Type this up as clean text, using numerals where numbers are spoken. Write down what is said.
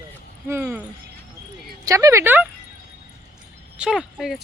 যাবে বেটো, চলো, হয়ে গেছে।